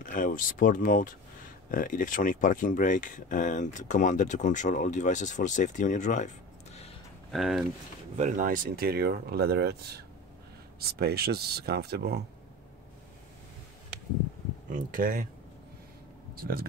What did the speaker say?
With sport mode, electronic parking brake, and commander to control all devices for safety when you drive. And very nice interior, leatherette, spacious, comfortable. Okay, so let's